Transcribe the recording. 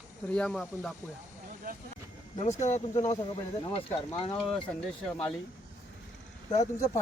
तर या मग आपण दाखवूया. नमस्कार, तुमचं नाव सांगा पहिले तर. नमस्कार, माझं नाव संदेश माली. तर तुमचा.